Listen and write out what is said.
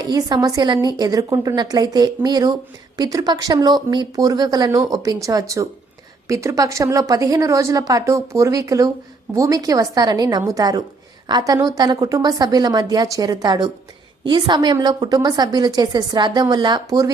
ఈ సమస్యలన్నీ ఎదుర్కొంటున్నట్లయితే మీరు పితృపక్షంలో మీ పూర్వీకులను ఒప్పించవచ్చు. పితృపక్షంలో 15 రోజుల పాటు పూర్వీకులు భూమికి వస్తారని నమ్ముతారు. అతను తన కుటుంబ సభ్యుల మధ్య చేరుతాడు. ఈ సమయంలో కుటుంబ సభ్యులు చేసే శ్రాద్ధం వల్ల.